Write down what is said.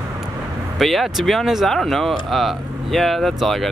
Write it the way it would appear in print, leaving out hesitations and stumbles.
But yeah, to be honest, I don't know. Yeah, that's all I got.